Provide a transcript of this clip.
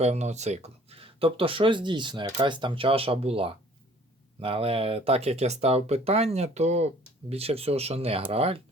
Певного циклу. Тобто щось дійсно, якась там чаша була. Але так як я ставив питання, то більше всього, що не Грааль.